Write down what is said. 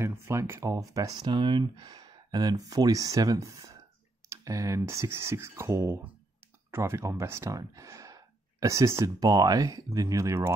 Flank of Bastogne, and then 47th and 66th Corps driving on Bastogne, assisted by the newly